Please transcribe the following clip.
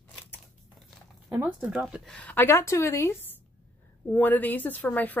I must have dropped it. I got two of these. One of these is for my friend.